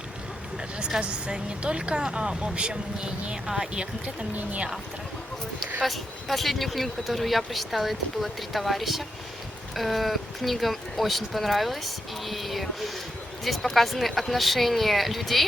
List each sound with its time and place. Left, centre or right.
0.8 s a sound: centre
1.0 s speech: right
5.8 s speech: centre